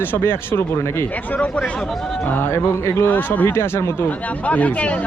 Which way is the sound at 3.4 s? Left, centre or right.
Left.